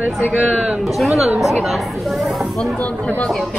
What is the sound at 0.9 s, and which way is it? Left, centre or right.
Speech, centre.